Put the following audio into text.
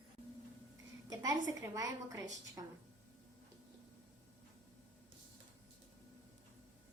Тепер закриваємо кришечками.